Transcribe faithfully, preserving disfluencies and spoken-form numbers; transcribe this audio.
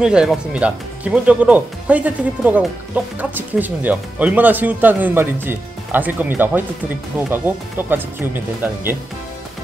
잘 먹습니다. 기본적으로 white tree frog하고 똑같이 키우시면 돼요. 얼마나 쉬웠다는 말인지 아실 겁니다. White tree frog하고 똑같이 키우면 된다는 게.